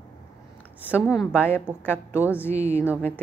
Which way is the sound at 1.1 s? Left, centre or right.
Centre.